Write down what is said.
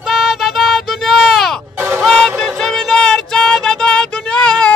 دا دنیا پاتې شوي لار چا دا دنیا.